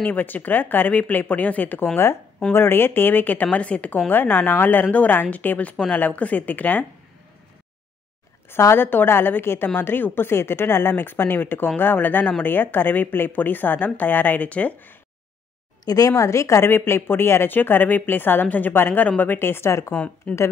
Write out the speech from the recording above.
பண்ணி வச்சுக்கிற கருவேப்பிலை பொடியும் சேர்த்துக்கோங்க. உங்களுடைய தேவைக்கேற்ற மாதிரி சேர்த்துக்கோங்க. நான் 4லேருந்து ஒரு 5 டேபிள் ஸ்பூன் அளவுக்கு சேர்த்துக்கிறேன். சாதத்தோட அளவுக்கு ஏற்ற மாதிரி உப்பு சேர்த்துட்டு நல்லா மிக்ஸ் பண்ணி விட்டுக்கோங்க. அவ்வளோதான், நம்முடைய கருவேப்பிலை பொடி சாதம் தயாராகிடுச்சு. இதே மாதிரி கருவேப்பிலை பொடி அரைச்சி கருவேப்பிலை சாதம் செஞ்சு பாருங்கள், ரொம்பவே டேஸ்ட்டாக இருக்கும். இந்த